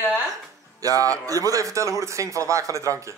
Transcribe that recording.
Ja, je moet even vertellen hoe het ging van het maken van dit drankje.